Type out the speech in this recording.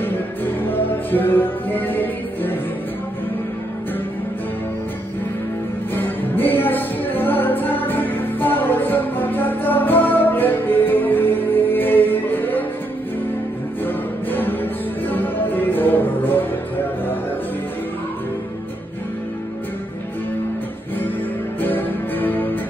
Too much of anything. Me, I spent a lot of time drinking flowers up my Chattahoochee. And from the muddy water of the Tallahatchie.